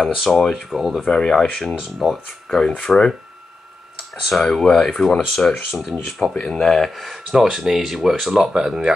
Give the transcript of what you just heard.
Down the side, you've got all the variations like going through. So if we want to search for something, you just pop it in there. It's nice and easy, works a lot better than the